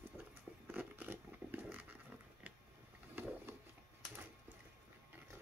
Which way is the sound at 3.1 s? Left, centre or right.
Right.